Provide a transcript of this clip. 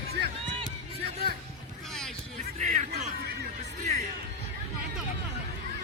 Быстрее, Артем! Быстрее!